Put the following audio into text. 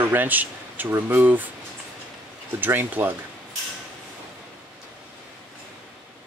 Wrench to remove the drain plug.